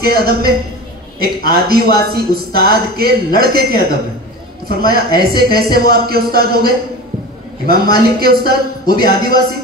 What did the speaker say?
के अदब में? एक आदिवासी उस्ताद के लड़के के अदब में। तो फरमाया ऐसे कैसे वो आपके उस्ताद हो गए? इमाम मालिक के उस्ताद, वो भी आदिवासी।